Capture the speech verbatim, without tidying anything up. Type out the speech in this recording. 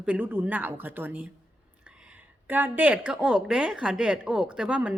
เป็นฤดูหนาวค่ะตอนนี้ ก็แดดก็ออกเด้ค่ะ แดดออก แต่ว่ามัน